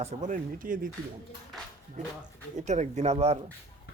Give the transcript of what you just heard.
আছে, পরে মিটিয়ে দিয়েছিলাম। এটার একদিন আবার।